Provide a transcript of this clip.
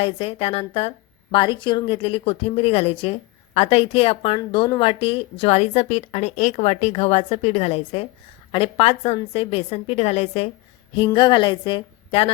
त्यानंतर बारीक चिरून घेतलेली कोथिंबीर घालायची. आता इथे आपण 2 वाटी ज्वारीचं पीठ आणि 1 वाटी गव्हाचं पीठ घालायचे आणि 5 चमचे बेसन पीठ घालायचे, हिंग घालायचे. त्यानंतर.